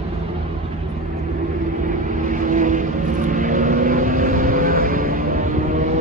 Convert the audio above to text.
(no speech)